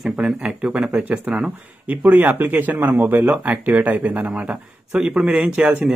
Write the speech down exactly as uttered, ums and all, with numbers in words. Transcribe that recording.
Simple నేను active పైన press చేస్తున్నాను. ఇప్పుడు ఈ అప్లికేషన్ మన మొబైల్లో యాక్టివేట్ అయిపోయింది అనమాట. సో ఇప్పుడు మీరు ఏం చేయాల్సింది.